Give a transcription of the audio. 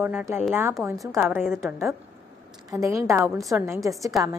ആയിട്ടുള്ള എല്ലാ പോയിൻറ്റ്സും കവർ ചെയ്തിട്ടുണ്ട്. എന്തെങ്കിലും ഡൗട്ട്സ് ഉണ്ടെങ്കിൽ ജസ്റ്റ് കമൻറ്റ്.